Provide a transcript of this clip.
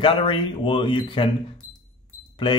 Gallery where you can play.